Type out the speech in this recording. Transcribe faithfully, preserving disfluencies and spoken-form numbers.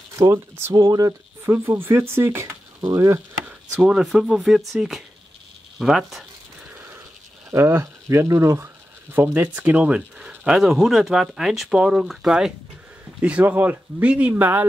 Und zweihundertfünfundvierzig, oh ja, zweihundertfünfundvierzig Watt, äh, werden nur noch vom Netz genommen. Also hundert Watt Einsparung bei, ich sag mal, minimal.